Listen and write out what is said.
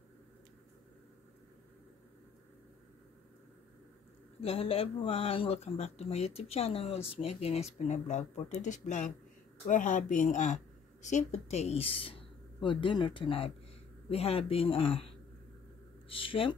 Hello, hello everyone, welcome back to my YouTube channel. It's me again, Espina Vlog. For today's vlog, we're having a seafood taste for dinner tonight. We're having a shrimp.